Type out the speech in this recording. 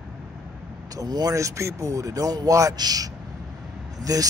To warn his people to don't watch this.